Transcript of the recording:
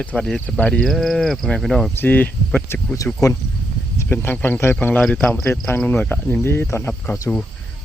สวัสดีสบายดีเด้อพ่อแม่พี่น้องที่เบิดสุขุสุคน จะเป็นทางฝั่งไทยฝั่งลาวหรือต่างประเทศทางหนุ่มหน่วยก็ยินดีต้อนรับเข้าสู่